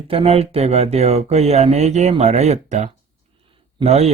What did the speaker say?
떠날 때가 되어 그의 아내에게 말하였다. 너의